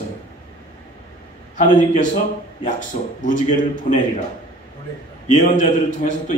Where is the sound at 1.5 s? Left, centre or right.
Left.